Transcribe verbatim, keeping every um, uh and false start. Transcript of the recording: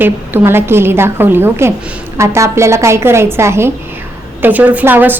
Shape तुम्हाला केली दाखवली. ओके, आता आपल्याला काय करायचं आहे, त्याच्यावर फ्लावर्स.